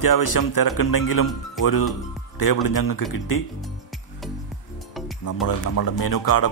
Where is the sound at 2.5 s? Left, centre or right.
Left.